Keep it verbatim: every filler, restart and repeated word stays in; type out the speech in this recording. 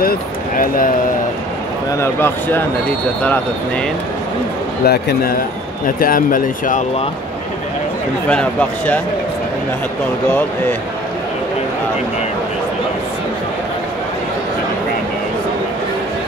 على فنربخشة، النتيجة ثلاثة اثنين، لكن نتأمل إن شاء الله من فنربخشة إنه يحطون جول. إيه.